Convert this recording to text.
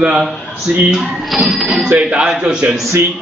呢？是1，所以答案就选 C。